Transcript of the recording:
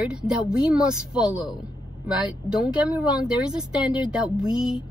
That we must follow, right? Don't get me wrong, there is a standard that we